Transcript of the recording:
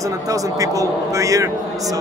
And thousand people per year. So.